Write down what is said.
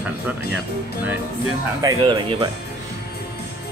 Sản xuất ở Nhật. Này, riêng hãng Tiger là như vậy.